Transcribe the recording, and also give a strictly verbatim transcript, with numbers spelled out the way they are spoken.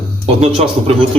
Одночасно приготую.